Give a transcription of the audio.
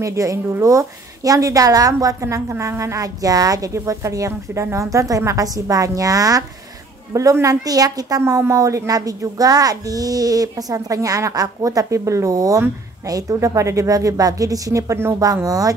Videoin dulu yang di dalam buat kenang-kenangan aja. Jadi buat kalian yang sudah nonton, terima kasih banyak. Belum nanti ya kita mau maulid Nabi juga di pesantrennya anak aku, tapi belum. Nah itu udah pada dibagi-bagi di sini penuh banget.